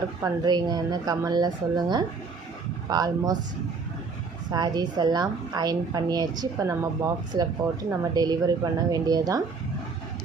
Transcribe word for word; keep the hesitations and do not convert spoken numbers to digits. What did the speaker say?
Work பண்ணுறீங்கன்னு கமெண்டில் சொல்லுங்கள். இப்போ ஆல்மோஸ்ட் சாரீஸ் எல்லாம் அயன் பண்ணியாச்சு. இப்போ நம்ம பாக்ஸில் போட்டு நம்ம டெலிவரி பண்ண வேண்டியதுதான்.